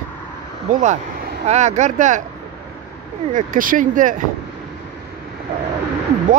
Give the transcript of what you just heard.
була. Әгәр дә кеше инде.